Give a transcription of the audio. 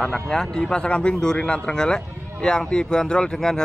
Anaknya di Pasar Kambing Durenan Trenggalek yang dibanderol dengan